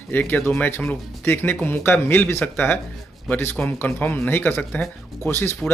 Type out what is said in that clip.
एक या दो मैच हम लोग देखने को मौका मिल भी सकता है, बट इसको हम कंफर्म नहीं कर सकते हैं। कोशिश पूरा।